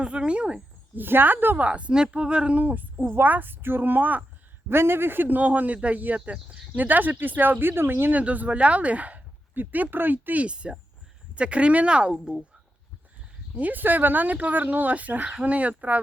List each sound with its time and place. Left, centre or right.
0.0 s speech: right
0.9 s a woman's voice: right
1.6 s a woman's voice: right
4.7 s a woman's voice: right
8.1 s a woman's voice: right
10.4 s speech: right
13.6 s a woman's voice: right